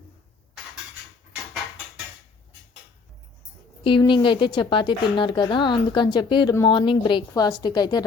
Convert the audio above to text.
Evening అయితే చపాతీ తిన్నారు కదా, అందుకని చెప్పి మార్నింగ్ బ్రేక్ఫాస్ట్కి అయితే.